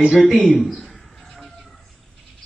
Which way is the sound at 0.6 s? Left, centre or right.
Centre.